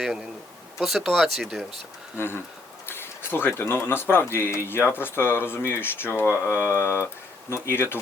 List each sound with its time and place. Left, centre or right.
0.8 s speech: centre
2.1 s speech: left